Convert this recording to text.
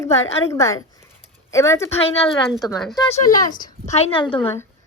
একবার আরেকবার, এবার হচ্ছে ফাইনাল রান তোমার। আসো, লাস্ট ফাইনাল তোমার।